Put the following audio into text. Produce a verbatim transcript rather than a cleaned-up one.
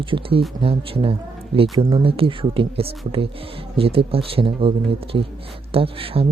কিছুতেই নামছে না। এই জন্য নাকি শুটিং স্পটে যেতে পারছে না অভিনেত্রী। তার স্বামী।